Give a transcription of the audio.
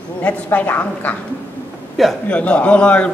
Net als bij de Anka. Ja, nou, daar lagen.